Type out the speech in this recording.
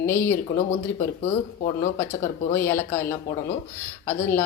நெய் இருக்கணும், முந்திரி பருப்பு போடணும், பச்சை கற்பூரம், ஏலக்காய் எல்லாம் போடணும். அதுவும்.